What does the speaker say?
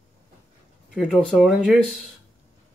Few drops of orange juice.